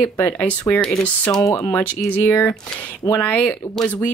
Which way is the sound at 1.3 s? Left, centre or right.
Left.